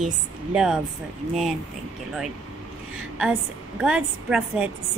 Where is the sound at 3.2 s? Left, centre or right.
Centre.